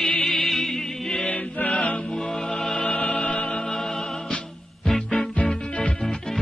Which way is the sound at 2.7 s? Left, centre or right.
Left.